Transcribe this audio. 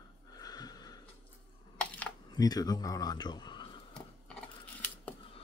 呢條都咬爛咗。